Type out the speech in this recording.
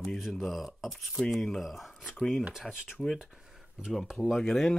I'm using the UpScreen screen attached to it. Let's go and plug it in.